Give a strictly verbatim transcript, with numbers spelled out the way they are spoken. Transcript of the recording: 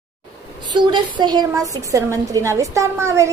સુરત શહેરમાં શિક્ષણ મંત્રીના વિસ્તારમાં આવેલી.